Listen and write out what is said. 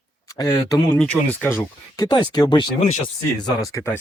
Тому нічого не скажу. Китайські обичні, вони зараз всі зараз китайські.